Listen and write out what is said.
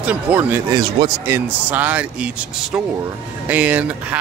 What's important is what's inside each store and how.